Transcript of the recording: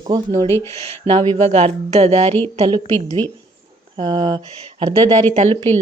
ನೋಡಿ, ನಾವಿವಾಗ ಅರ್ಧ ದಾರಿ ತಲುಪಿದ್ವಿ. ಅರ್ಧ ದಾರಿ ತಲುಪಲಿಲ್ಲ.